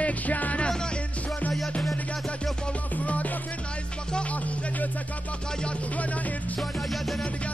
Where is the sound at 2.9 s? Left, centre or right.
Left.